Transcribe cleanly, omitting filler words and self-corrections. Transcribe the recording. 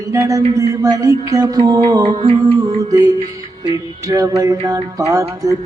நடந்து வலிக்க போகுதே. பெற்றவள் நான் பார்த்து.